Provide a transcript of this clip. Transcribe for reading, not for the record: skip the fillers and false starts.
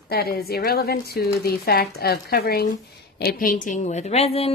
That is irrelevant to the fact of covering a painting with resin.